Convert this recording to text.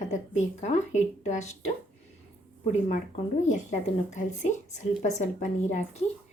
ಅದಕ್ಕೆ ಬೇಕಾ ಹಿಟ್ಟು ಅಷ್ಟು ಪುಡಿ ಮಾಡಿಕೊಂಡು ಎಲ್ಲದನ್ನು ಕಲಸಿ ಸ್ವಲ್ಪ ಸ್ವಲ್ಪ ನೀರು ಹಾಕಿ.